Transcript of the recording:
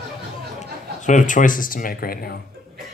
So we have choices to make right now.